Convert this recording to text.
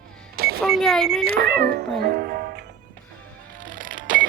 ฟองใหญ่ไหมนะโอ้ไปแล้ว